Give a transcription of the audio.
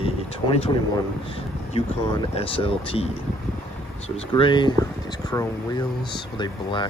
A 2021 Yukon SLT. So it's gray, these chrome wheels with a black